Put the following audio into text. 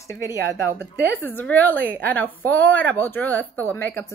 The video though, but this is really an affordable drugstore makeup.